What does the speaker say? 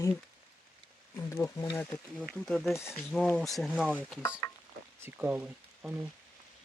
Двох монеток. І отут десь знову сигнал якийсь цікавий. А ну.